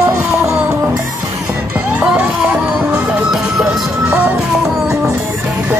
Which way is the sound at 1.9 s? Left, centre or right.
Centre.